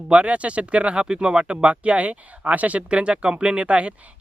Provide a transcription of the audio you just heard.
बऱ्याचशा शेतकऱ्यांना हा पीक विमा वाटप बाकी आहे, अशा शेतकऱ्यांच्या कंप्लेंट येत आहेत.